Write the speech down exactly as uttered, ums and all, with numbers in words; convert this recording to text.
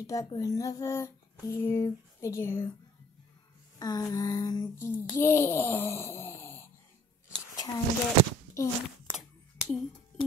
Back with another YouTube video, and yeah, trying to get into.